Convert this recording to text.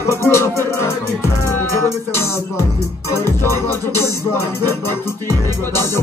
Fanculo la Ferragni, credo che siamo al party. Fuori gioco, con gli sguardi, due battutine, guadagno.